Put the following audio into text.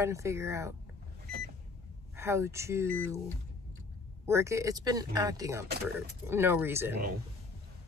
Trying to figure out how to work it. It's been acting up for no reason. Well.